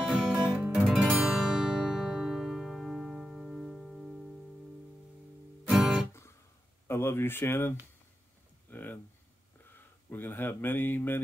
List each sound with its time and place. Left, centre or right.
0.0 s music: centre
5.7 s guitar: centre
6.9 s speech: left
8.6 s a sound: left
9.8 s speech: left